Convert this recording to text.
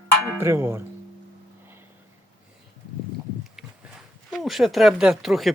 І привару. Ну, ще треба буде трохи.